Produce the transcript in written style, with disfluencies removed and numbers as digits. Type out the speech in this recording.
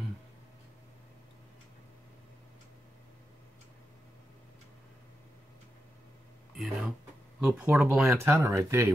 You know, little portable antenna right there. You